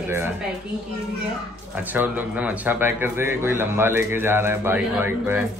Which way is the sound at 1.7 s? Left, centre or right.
Centre.